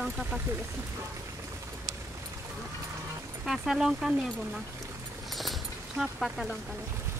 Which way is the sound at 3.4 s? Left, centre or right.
Centre.